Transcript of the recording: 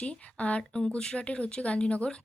আর গুজরাটের হচ্ছে গান্ধীনগর।